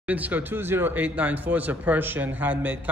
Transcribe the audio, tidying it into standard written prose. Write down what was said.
Vintage code 20894 is a Persian handmade.